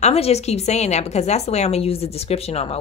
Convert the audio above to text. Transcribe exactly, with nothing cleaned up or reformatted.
I'm gonna just keep saying that because that's the way I'm gonna use the description on my